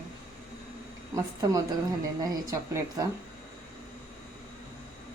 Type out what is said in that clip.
मस्त मोदक झालेला आहे चॉकलेटचा.